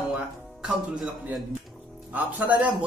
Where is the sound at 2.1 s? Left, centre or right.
Centre.